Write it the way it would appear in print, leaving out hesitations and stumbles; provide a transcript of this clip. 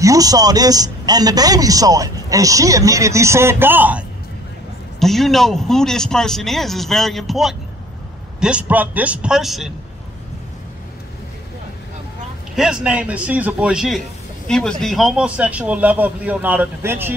You saw this and the baby saw it. And she immediately said God. Do you know who this person is? It's very important. This person, his name is Caesar Borgia. He was the homosexual lover of Leonardo da Vinci.